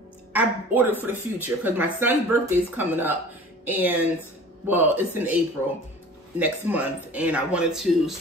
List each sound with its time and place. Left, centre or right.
0.3 s speech: centre
6.3 s speech: centre